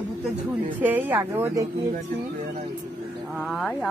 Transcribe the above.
তো ঝুলছেই, আগেও দেখিয়েছি। আর।